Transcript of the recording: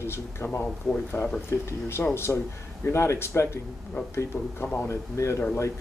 Who come on 45 or 50 years old. So you're not expecting people who come on at mid or late.